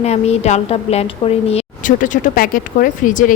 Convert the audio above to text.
আমি ডালটা ব্লেন্ড করে নিয়ে ছোট ছোট প্যাকেট করে ফ্রিজে।